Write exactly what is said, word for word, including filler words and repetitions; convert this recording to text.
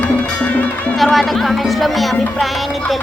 తర్వాత కామెంట్స్లో మీ అభిప్రాయాన్ని.